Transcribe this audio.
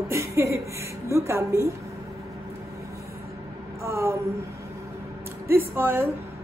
Look at me. This oil.